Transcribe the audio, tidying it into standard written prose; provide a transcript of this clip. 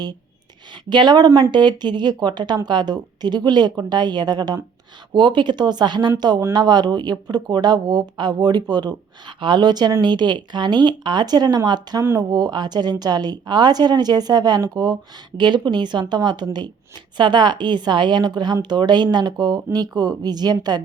గెలవడం అంటే తిరిగి కొట్టడం కాదు, తిరుగు లేకుండా ఎదగడం. ఓపికతో సహనంతో ఉన్నవారు ఎప్పుడు కూడా ఓడిపోరు. ఆలోచన నీదే, కానీ ఆచరణ మాత్రం నువ్వు ఆచరించాలి. ఆచరణ చేసావే అనుకో, గెలుపు నీ సొంతమవుతుంది. సదా ఈ సాయి అనుగ్రహం తోడైందనుకో, నీకు విజయం.